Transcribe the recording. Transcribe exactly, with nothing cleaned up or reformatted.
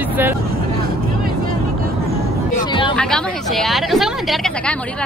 Acabamos de llegar. Nos acabamos de enterar que se acaba de morir la